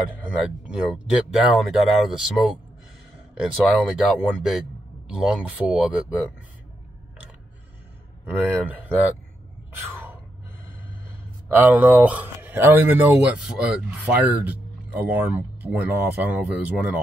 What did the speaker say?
And I, you know, dipped down and got out of the smoke. And so I only got one big lungful of it. But man, that, I don't know. I don't even know what fire alarm went off. I don't know if it was one in a